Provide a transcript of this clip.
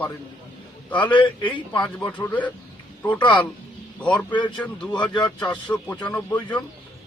পারেননি। তাহলে এই 5 বছরে টোটাল ঘর পেয়েছেন 2495 জন।